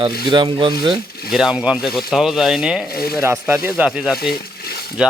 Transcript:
আর গ্রামগঞ্জে? গ্রামগঞ্জে কোথাও যায়নি, এই রাস্তা দিয়ে যাতে যাতে যা।